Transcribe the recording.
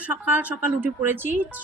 সকাল সকাল উঠে পড়েছি।